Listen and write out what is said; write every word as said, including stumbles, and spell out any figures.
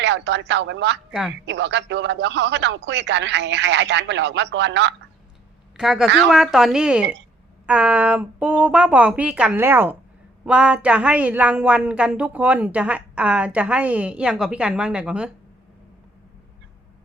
แล้วตอนเช้าแม่นบ่ จ้ะ ที่บอกกับจูว่าเดี๋ยวเฮาก็ต้องคุยกันให้ให้อาจารย์เพิ่นออกมาก่อนเนาะ ค่ะก็คือว่าตอนนี้ อ่า ปูมาบอกพี่กันแล้ว ว่าจะให้รางวัลกันทุกคนจะให้ อ่า จะให้เอียงก่อนพี่กันว่างได้ก่อนเฮ้ย